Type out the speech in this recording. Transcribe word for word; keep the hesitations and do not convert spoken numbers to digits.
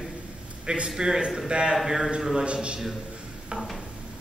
experienced a bad marriage relationship.